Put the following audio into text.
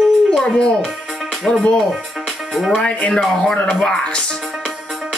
What a ball. What a ball. Right in the heart of the box.